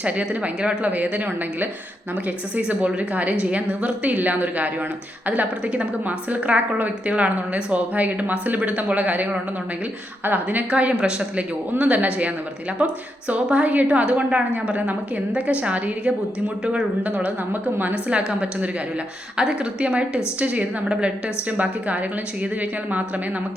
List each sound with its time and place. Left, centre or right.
0.0 s a woman's voice: right
10.7 s a woman's voice: right
17.5 s a woman's voice: right
18.3 s a woman's voice: right